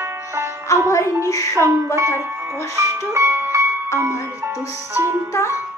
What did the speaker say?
আমার নিঃসঙ্গতার কষ্ট, আমার দুশ্চিন্তা।